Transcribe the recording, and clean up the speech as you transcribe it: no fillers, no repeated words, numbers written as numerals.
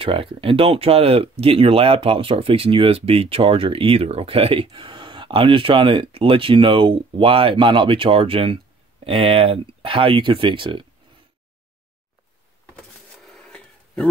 Tracker. And don't try to get in your laptop and start fixing USB charger either, okay? I'm just trying to let you know why it might not be charging and how you could fix it. And